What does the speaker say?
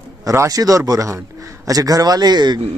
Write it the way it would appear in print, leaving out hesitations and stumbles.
राशिद और बुरहान। अच्छा, घर वाले?